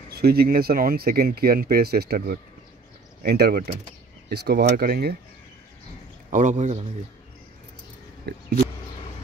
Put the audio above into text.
Switch ignition on, second key and press start button, enter button. इसको बाहर करेंगे। और ऑफ होएगा ना?